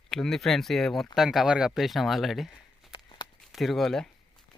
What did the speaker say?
ఇట్లుంది ఫ్రెండ్స్, మొత్తం cover కప్పేసినాం already, తిరగోలే.